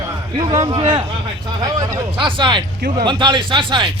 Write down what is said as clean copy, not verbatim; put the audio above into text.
કયું ગામ છે? 66. 45 66.